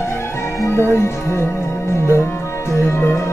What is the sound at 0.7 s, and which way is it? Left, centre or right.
Music, left.